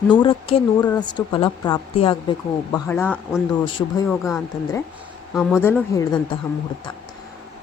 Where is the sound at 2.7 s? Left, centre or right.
Centre.